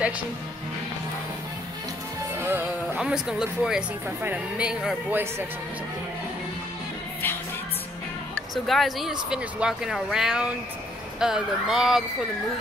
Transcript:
Section. I'm just gonna look for it and see if I find a men or boys section or something. Found it. So guys, we just finished walking around the mall before the movie.